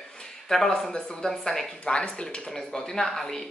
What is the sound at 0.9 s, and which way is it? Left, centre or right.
Speech, centre.